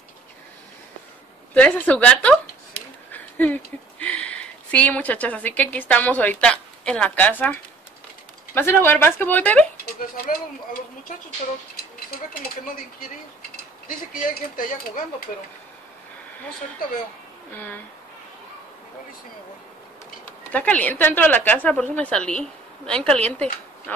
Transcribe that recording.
¿Tú ves a su gato? Sí. Sí, muchachas, así que aquí estamos ahorita en la casa. ¿Vas a ir a jugar básquetbol, bebé? Pues les hablé a los muchachos, pero se ve como que nadie quiere ir. Dice que ya hay gente allá jugando, pero no sé, ahorita veo. Igual y sí me voy. Está caliente dentro de la casa, por eso me salí. Está bien caliente.